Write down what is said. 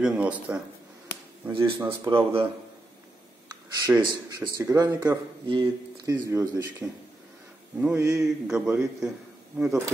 90. Но здесь у нас, правда, 6 шестигранников и 3 звездочки. Ну и габариты. Ну, это в